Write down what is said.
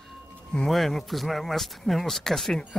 Bueno, pues nada más tenemos casi.